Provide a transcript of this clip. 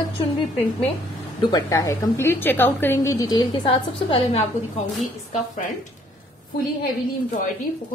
चुनरी प्रिंट में दुपट्टा है। कंप्लीट चेकआउट करेंगे डिटेल के साथ। सबसे पहले मैं आपको दिखाऊंगी इसका front, fully heavily embroidery.